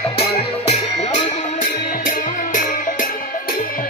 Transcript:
Hare Rama, Hare Rama.